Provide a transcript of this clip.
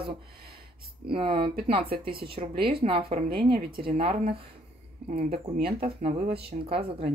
15 тысяч рублей на оформление ветеринарных документов на вывоз щенка за границу.